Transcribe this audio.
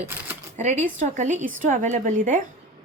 Ready ಸ್ಟಾಕಲ್ಲಿ ಇಷ್ಟು available ಇದೆ.